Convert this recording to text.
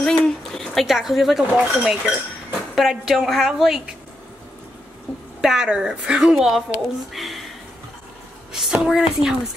Something like that, because we have like a waffle maker, but I don't have like batter for waffles. So we're gonna see how this